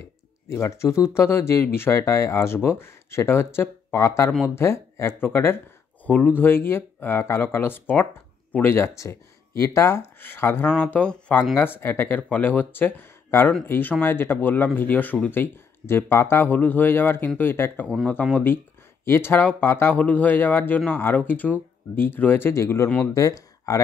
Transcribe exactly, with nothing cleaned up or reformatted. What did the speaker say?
এবার চতুর্থত যে বিষয়টায় আসব সেটা হচ্ছে পাতার মধ্যে এক প্রকারের হলুদ হয়ে গিয়ে কালো কালো স্পট পড়ে যাচ্ছে। এটা সাধারণত ফাঙ্গাস অ্যাটাকের ফলে হচ্ছে, কারণ এই সময় যেটা বললাম ভিডিও শুরুতেই যে পাতা হলুদ হয়ে যাওয়ার কিন্তু এটা একটা অন্যতম দিক। এছাড়াও পাতা হলুদ হয়ে যাওয়ার জন্য আরও কিছু দিক রয়েছে যেগুলোর মধ্যে আর।